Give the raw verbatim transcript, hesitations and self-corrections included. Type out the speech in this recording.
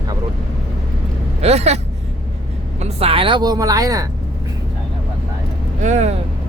ขับรถ เอ้ย มันสายแล้วพวงมาลัยน่ะ ใช่แล้วว่าสายแล้ว เออ